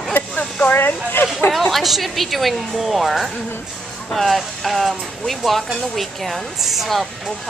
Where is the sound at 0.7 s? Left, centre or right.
Left.